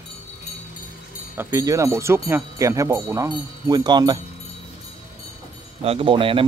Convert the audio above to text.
Ở phía dưới là bộ súp nha, kèm theo bộ của nó nguyên con đây. Đó, cái bộ này anh em.